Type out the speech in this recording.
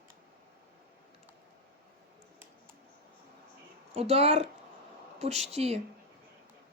Удар. Почти.